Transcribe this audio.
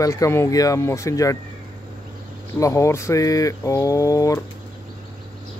Welcome हो गया मोहसिन जट लाहौर से और।